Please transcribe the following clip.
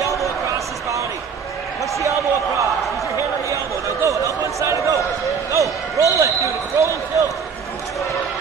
Elbow across his body. Push the elbow across. Use your hand on the elbow. Now go. Elbow inside and go. Go. Roll it, dude. Roll and tilt.